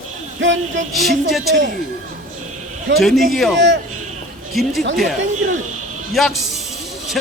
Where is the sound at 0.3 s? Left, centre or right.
Right.